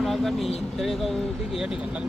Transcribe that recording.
आज आम्ही तळेगाव दिघे या ठिकाणी.